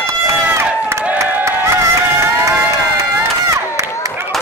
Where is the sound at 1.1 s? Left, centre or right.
Right.